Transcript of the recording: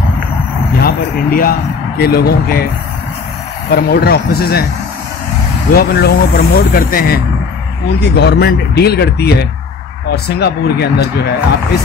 यहाँ पर इंडिया के लोगों के प्रमोटर ऑफिसेज हैं, वो अपने लोगों को प्रमोट करते हैं, उनकी गवर्नमेंट डील करती है। और सिंगापुर के अंदर जो है आप इस